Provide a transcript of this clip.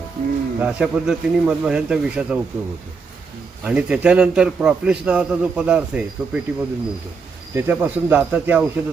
तर अशा पद्धतीने मधमाशांच्या विषाचा उपयोग होतो. आणि त्याच्यानंतर प्रॉपलिस नावाचा जो पदार्थ आहे तो पेटीमधून मिळतो. त्याच्यापासून दाताची औषधं.